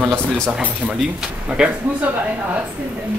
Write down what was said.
Dann lassen wir die Sachen einfach hier mal liegen. Okay. Es muss aber ein Arzt in